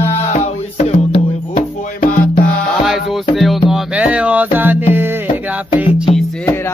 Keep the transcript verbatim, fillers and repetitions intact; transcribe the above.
E seu noivo foi matar. Mas o seu nome é Rosa Negra, feiticeira.